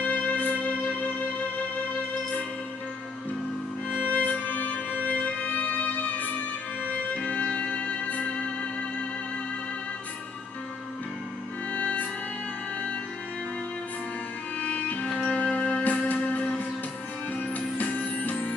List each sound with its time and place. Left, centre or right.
0.0 s music: left
4.1 s music: left
11.7 s music: left
14.6 s music: left